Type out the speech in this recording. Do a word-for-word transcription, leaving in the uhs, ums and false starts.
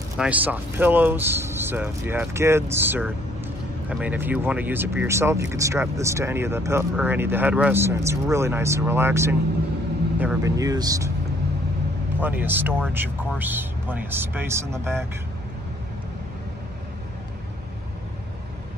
Nice soft pillows, so if you have kids, or I mean, if you want to use it for yourself, you could strap this to any of the or any of the headrests, and it's really nice and relaxing. Never been used. Plenty of storage, of course. Plenty of space in the back.